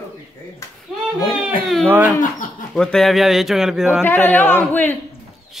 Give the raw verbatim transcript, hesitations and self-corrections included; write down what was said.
No, usted ya había dicho en el video anterior. Will.